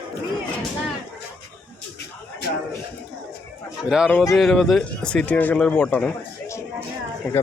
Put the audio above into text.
ഒരു 60-70 സീറ്റിങ്ങൊക്കെ ഉള്ളൊരു ബോട്ടാണ്. നമുക്ക്.